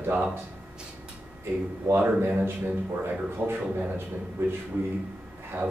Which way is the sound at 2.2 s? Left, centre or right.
Right.